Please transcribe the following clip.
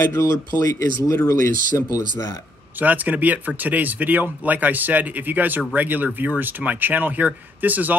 Idler pulley is literally as simple as that. So that's going to be it for today's video. Like I said, if you guys are regular viewers to my channel here, this is